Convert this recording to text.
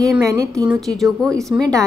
ये मैंने तीनों चीज़ों को इसमें डाल।